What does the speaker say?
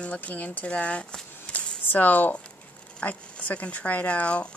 Looking into that so I can try it out.